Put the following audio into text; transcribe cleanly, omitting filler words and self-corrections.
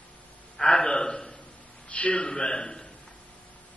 Adults, children.